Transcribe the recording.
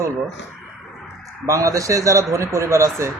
বলবো, বাংলাদেশে যারা ধনী পরিবার আছে।